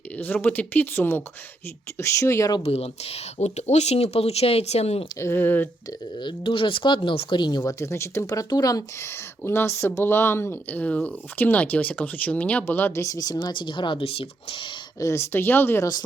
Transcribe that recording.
Зробити підсумок, що я робила. От осінню, виходить, дуже складно вкорінювати. Значить, температура у нас була в кімнаті, во всяком случае, у мене була десь 18 градусів. Стояли, росли.